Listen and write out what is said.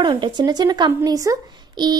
ఉంటాయి. చిన్న చిన్న కంపెనీస్ ఈ.